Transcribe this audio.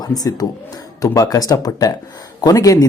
ಅನಿಸಿತ್ತು. ತುಂಬಾ ಕಷ್ಟಪಟ್ಟೆ. ಕೊನೆಗೆ.